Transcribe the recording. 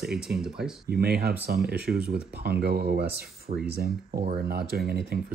18 device. You may have some issues with PongoOS freezing or not doing anything for